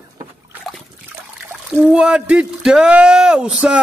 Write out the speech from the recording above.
Wadidaw,